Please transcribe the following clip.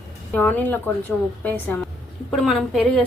ఆనియన్లో కొంచెం ఉప్పు వేసాము. ఇప్పుడు మనం పెరుగు.